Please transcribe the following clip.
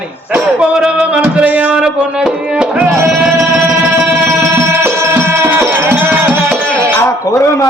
కౌరవ మనసులో ఏమనుకున్నది? ఆ కౌరవ.